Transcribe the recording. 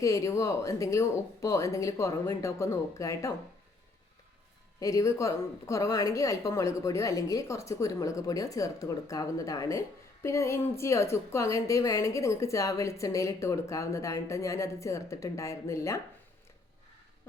എരിവോ എന്തെങ്കിലും ഉപ്പോ എന്തെങ്കിലും കുറവുണ്ടോ ഒക്കെ നോക്കുക കേട്ടോ. എരിവ് കുറവാണെങ്കിൽ അല്പം മുളക് പൊടിയോ അല്ലെങ്കിൽ കുറച്ച് കുരുമുളക് പൊടിയോ ചേർത്ത് കൊടുക്കാവുന്നതാണ്. പിന്നെ ഇഞ്ചിയോ ചുക്കോ അങ്ങനെ എന്തെങ്കിലും വേണമെങ്കിൽ നിങ്ങൾക്ക് വെളിച്ചെണ്ണയിൽ ഇട്ട് കൊടുക്കാവുന്നതാണ് കേട്ടോ. ഞാനത് ചേർത്തിട്ടുണ്ടായിരുന്നില്ല.